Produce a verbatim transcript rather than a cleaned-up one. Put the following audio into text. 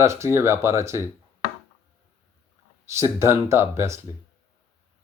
आंतरराष्ट्रीय व्यापाराचे सिद्धांत अभ्यासले.